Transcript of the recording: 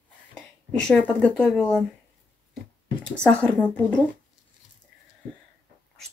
Еще я подготовила сахарную пудру.